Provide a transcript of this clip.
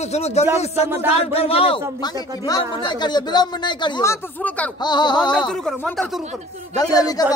सुनो, जल्दी समाधान करवाओ, विलंब नहीं करिए, विलंब नहीं करिए, मंत्र शुरू करो। हां हां, मंत्र शुरू करो, मंत्र शुरू करो, जल्दी जल्दी।